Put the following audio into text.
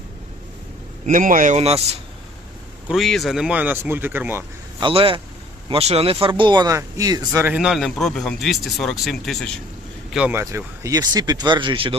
Немає у нас круїза, немає у нас мультикерма. Але машина не фарбована і з оригінальним пробігом 247 тисяч кілометрів. Є всі підтверджуючі.